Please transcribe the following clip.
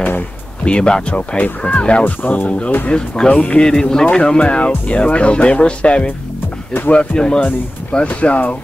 Be About Your Paper. That was cool. Go get it when it come out. Yeah, November 7th. It's worth your money. For sure.